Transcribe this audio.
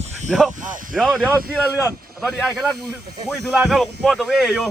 เดี๋ยว เดี๋ยว เดี๋ยว ทีละเรื่อง ตอนนี้อ้ายกำลังคุยธุระกับมอเตอร์เวย์อยู่